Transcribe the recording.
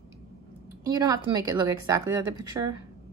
You don't have to make it look exactly like the picture.